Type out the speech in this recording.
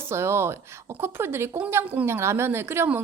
커플들이 꽁냥꽁냥 라면을 끓여 먹는.